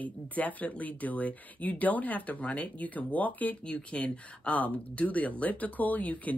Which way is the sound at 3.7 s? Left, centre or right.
Left.